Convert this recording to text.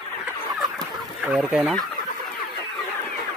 ఎవరికైనా.